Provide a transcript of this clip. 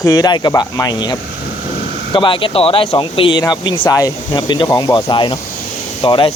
คือได้กระบะใหม่ครับ กระบะแกต่อได้ 2 ปีนะครับ วิ่งทรายนะครับเป็นเจ้าของบ่อทรายเนาะ ต่อได้